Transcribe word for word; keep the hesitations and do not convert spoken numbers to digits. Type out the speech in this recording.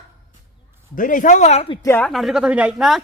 ধরে আইসাও আর পিঠা নারীর কথা হই নাই না।